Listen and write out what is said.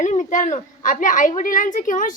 आणि मित्रांनो, आपल्या आई वडिलांचं किंवा.